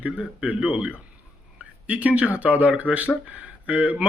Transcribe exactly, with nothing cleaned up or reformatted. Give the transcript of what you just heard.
Şekilde belli oluyor. İkinci hata da arkadaşlar e,